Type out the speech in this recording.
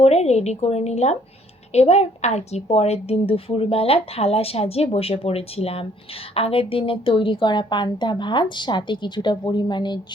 করে রেডি করে নিলাম। এবার আর কি, পরের দিন দুপুরবেলা থালা সাজিয়ে বসে পড়েছিলাম। আগের দিনে তৈরি করা পান্তা ভাত, সাথে কিছুটা পরিমাণে।